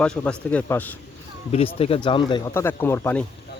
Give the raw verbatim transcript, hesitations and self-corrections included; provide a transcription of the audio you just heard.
পাশ, ওপাশ থেকে এপাশ, ব্রিজ থেকে জাম দেয়, অর্থাৎ এক কোমর পানি।